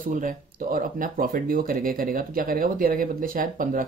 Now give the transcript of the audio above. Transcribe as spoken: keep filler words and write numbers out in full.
वसूल रहा है तो, और अपना प्रॉफिट भी वो करेगा ही करेगा। तो क्या करेगा वो, तेरह के बदले शायद पंद्रह।